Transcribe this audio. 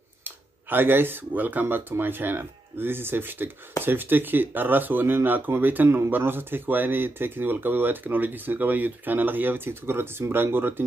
Hi guys, welcome back to my channel. This is Safetech. Safetech dharraas wanni akkuma beektan barnoota tech, waa'ee tech wal qabee, waa'ee teknooloojii isin qaban YouTube channel kiyyaa fi TikTok irratti isin biraan irratti.